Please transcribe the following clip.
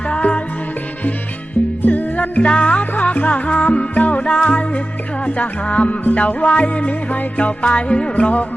ใจ เตือนจ๋าถ้าข้าห้ามเจ้าได้ข้าจะห้ามเจ้าไว้มิให้เจ้าไปหรอก